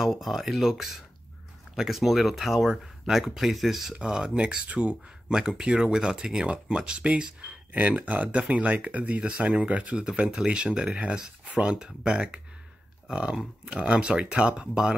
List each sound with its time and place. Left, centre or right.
0.0 s speech: centre
3.9 s speech: centre
7.7 s speech: right; by 11.0 s centre
11.4 s speech: right